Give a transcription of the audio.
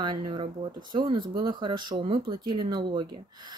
работу, все у нас было хорошо, мы платили налоги.